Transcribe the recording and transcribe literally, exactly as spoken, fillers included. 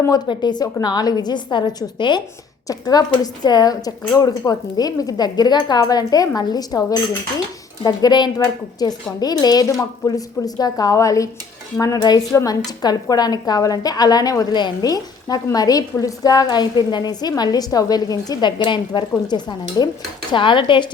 మూత పెట్టేసి ఒక నాలుగు విజిల్స్ తర్వాత చూస్తే చక్కగా పులుసు చక్కగా ఉడికిపోతుంది. మీకు దగ్గరగా కావాలంటే మళ్ళీ స్టవ్ వెలిగించి దగ్గర అయ్యేంత వరకు కుక్ చేసుకోండి. లేదు మాకు పులుసు పులుసుగా కావాలి, మనం రైస్లో మంచి కలుపుకోవడానికి కావాలంటే అలానే వదిలేయండి. నాకు మరీ పులుసుగా అయిపోయింది అనేసి మళ్ళీ స్టవ్ వెలిగించి దగ్గర అయ్యేంత వరకు ఉంచేసానండి. చాలా టేస్టీ.